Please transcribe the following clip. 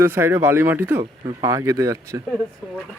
সাইডে বালি মাটি তো পা কেটে যাচ্ছে।